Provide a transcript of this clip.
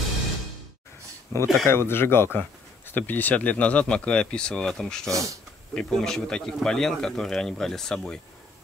Ну вот такая вот зажигалка. 150 лет назад Маклай описывал о том, что при помощи вот таких полен, которые они брали с собой,